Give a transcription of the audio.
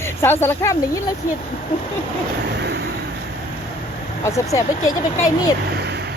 สาวสารคามได้ยินแล้วคิด เอาแสบๆไปเจ๊จะไปใกล้มีด